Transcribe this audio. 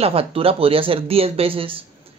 La factura podría ser 10 veces.